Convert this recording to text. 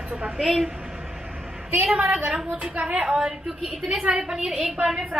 सरसों का तेल। तेल हमारा गर्म हो चुका है और क्योंकि इतने सारे पनीर एक बार में फ्राई।